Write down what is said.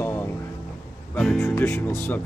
Song about a traditional subject.